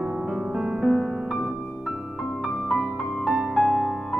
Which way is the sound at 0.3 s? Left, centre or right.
Centre.